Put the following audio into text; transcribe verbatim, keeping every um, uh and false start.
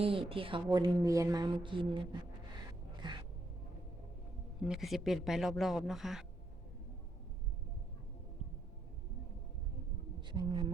ที่เขาวนเวียนมาเมื่อกี้นี้นะคะ ค่ะ นี่ก็จะเป็นไปรอบๆนะคะ สวยงาม